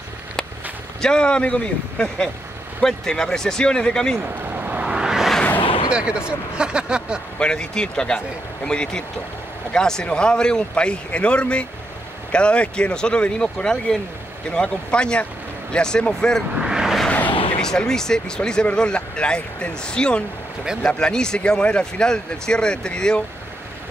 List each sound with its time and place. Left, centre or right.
1.0 s speech: centre
4.2 s a sound: right; by 5.3 s centre
5.9 s speech: centre
7.3 s speech: centre
16.5 s vehicle: centre
17.6 s speech: centre